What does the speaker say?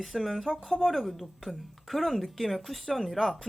있으면서 커버력이 높은 그런 느낌의 쿠션이라.